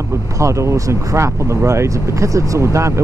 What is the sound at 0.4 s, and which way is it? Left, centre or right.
Speech, right.